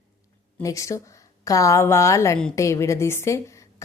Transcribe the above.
Next కావాలంటే విడదీస్తే.